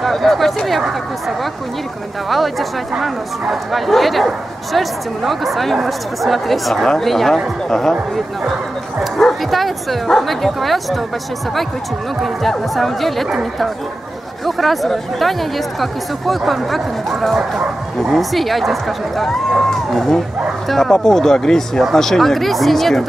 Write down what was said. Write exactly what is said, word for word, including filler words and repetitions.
Так, ну, в квартире я бы такую собаку не рекомендовала держать. Она у нас живет в вольере. Шерсти много, сами можете посмотреть. Ага, ага, ага. Видно. Питается, многие говорят, что большие собаки очень много едят. На самом деле это не так. Двухразовое питание есть как и сухой корм, так и натуралка. Угу. Всеяден, скажем так. Угу. Да. А по поводу агрессии, отношения к близким? Агрессии нет, это